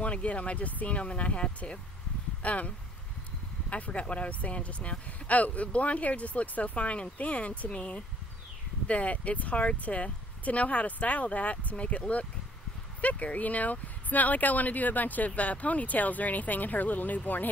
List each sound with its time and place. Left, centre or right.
0.0 s speech: left
3.7 s speech: left